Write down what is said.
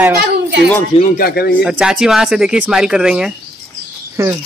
क्या करेंगे? और चाची वहां से देखिए स्माइल कर रही हैं।